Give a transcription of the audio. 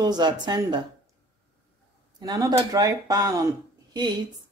Are tender. In another dry pan on heat,